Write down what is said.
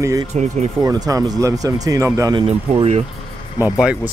28, 2024, and the time is 11:17. I'm down in Emporia. My bike was